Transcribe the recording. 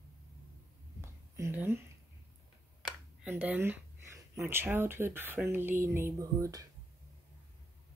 And then my childhood friendly neighborhood.